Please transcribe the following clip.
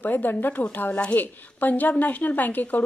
दंड ठोठावला आहे. पंजाब नॅशनल बँकेकडून.